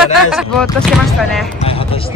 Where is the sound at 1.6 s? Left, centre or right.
Centre.